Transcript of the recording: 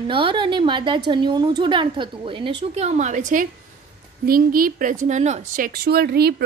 નર અને માદા જન્યુઓનું જોડાણ થતું હોય એને શું કહેવામાં આવે છે? લિંગી પ્રજનન, સેક્સ્યુઅલ.